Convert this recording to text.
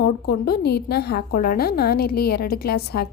ನೋಡಿಕೊಂಡು ನೀರನ್ನ ಹಾಕ್ಕೊಳ್ಳೋಣ. ನಾನಿಲ್ಲಿ 2 ಗ್ಲಾಸ್.